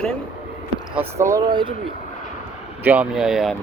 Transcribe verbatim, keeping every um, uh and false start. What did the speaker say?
Hastalar ayrı bir camia yani.